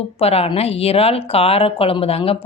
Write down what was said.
சூப்பரான இறால் கார குழம்பு தாங்க.